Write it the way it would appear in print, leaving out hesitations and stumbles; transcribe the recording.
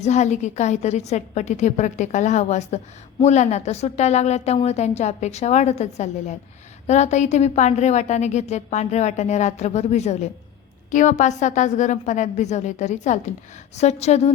झाली की काहीतरी चटपटीत हे प्रत्येकाला हवं असतं. मुलांना तर सुट्ट्या लागल्या, त्यामुळे त्यांच्या अपेक्षा वाढतच चाललेल्या आहेत. तर आता इथे मी पांढरे वाटाणे घेतलेत. पांढरे वाटाणे रात्रभर भिजवले किंवा 5-6 तास गरम पाण्यात भिजवले तरी चालतील. स्वच्छ धुवून.